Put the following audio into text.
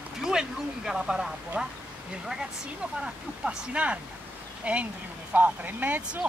Più è lunga la parabola, il ragazzino farà più passi in aria. Andrew ne fa 3,5,